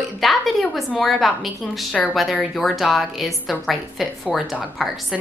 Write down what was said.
That video was more about making sure whether your dog is the right fit for dog parks.